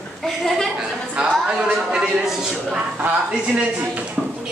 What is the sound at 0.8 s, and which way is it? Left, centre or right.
Music, centre.